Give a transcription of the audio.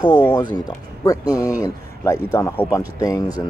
Tours and you've done Britney and like you've done a whole bunch of things. And